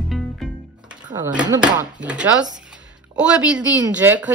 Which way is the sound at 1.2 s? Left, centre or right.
Centre.